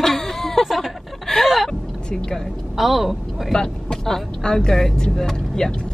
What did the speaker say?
To go. Oh, wait. But I'll go to the, yeah.